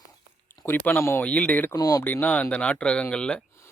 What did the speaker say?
குறிப்பாக நம்ம ஈல்டு எடுக்கணும் அப்படின்னா அந்த நாட்டு ரகங்களில்.